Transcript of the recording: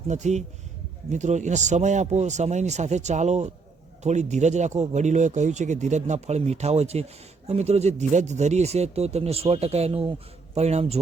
નથી મિત્રો. એને સમય આપો, સમયની સાથે ચાલો, થોડી ધીરજ રાખો. વડીલોએ કહ્યું છે કે ધીરજના ફળ મીઠા હોય છે. તો મિત્રો, જે ધીરજ ધરી હશે તો તમને 100% એનું પરિણામ જોવા.